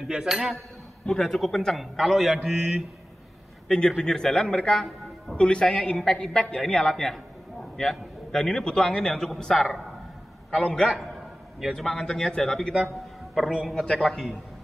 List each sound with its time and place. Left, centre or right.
0.0 s a man's voice: centre
1.0 s a man's voice: centre
3.6 s a man's voice: centre
12.8 s a sound: centre
13.7 s a man's voice: centre